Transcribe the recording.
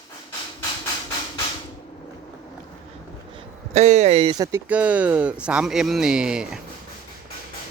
เอ้ยไอ้สติกเกอร์ 3M นี่